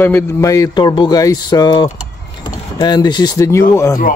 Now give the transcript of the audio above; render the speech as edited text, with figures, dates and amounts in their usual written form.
With my turbo, guys. So, and this is the new one.